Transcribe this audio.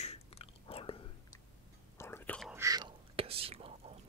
En le tranchant quasiment en